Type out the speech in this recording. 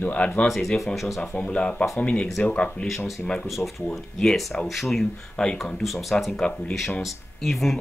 Advanced Excel functions and formula, performing Excel calculations in Microsoft Word. Yes, I will show you how you can do some certain calculations even.